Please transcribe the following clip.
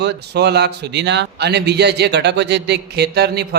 100 લાખ સુધીના અને બીજા જે ઘટકો છે તે ખેતરની.